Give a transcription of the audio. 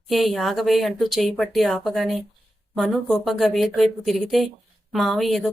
ఏ ఆగవే అంటూ చేయి పట్టి ఆపగానే మను కోపంగా వేద్ వైపు తిరిగితే మావయ్య ఏదో.